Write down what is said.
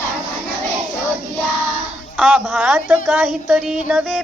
आभाळात काहीतरी नवे.